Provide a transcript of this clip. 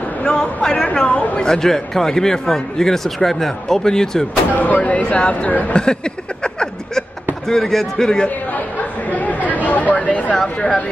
No, I don't know. Andrea, come on, give me your phone. You're gonna subscribe now. Open YouTube. 4 days after. Do it again, do it again. 4 days after, happy.